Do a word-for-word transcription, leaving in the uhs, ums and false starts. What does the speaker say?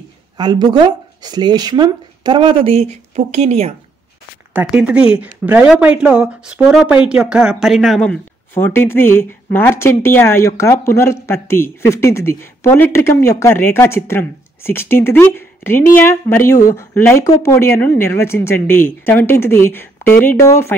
అల్బుగో, శ్లేష్మం, తర్వాతది పుకినియా. థర్టీన్త్ది బ్రయోపైట్లో స్పోరోపైట్ యొక్క పరిణామం. ఫోర్టీన్త్ది మార్చెంటియా యొక్క పునరుత్పత్తి. ఫిఫ్టీన్త్ది పోలిట్రికం యొక్క రేఖాచిత్రం. సిక్స్టీన్త్ది రినియా మరియు లైకోపోడియాను నిర్వచించండి. సెవెంటీన్త్ది టెరిడోఫై.